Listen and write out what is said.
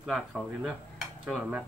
ราดข้าวกินเด้อ จังหน่อยแม่